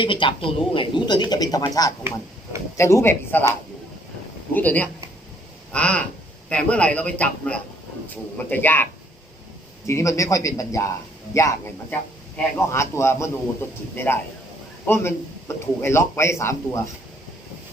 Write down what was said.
ไปจับตัวรู้ไง รู้ตัวนี้จะเป็นธรรมชาติของมัน จะรู้แบบอิสระอยู่ รู้ตัวเนี้ย แต่เมื่อไหร่เราไปจับเนี่ย มันจะยาก ทีนี้มันไม่ค่อยเป็นปัญญา ยากไง มันจะแทงก็หาตัวมโนตัวจิตไม่ได้ เพราะมันถูกไอ้ล็อกไว้สามตัว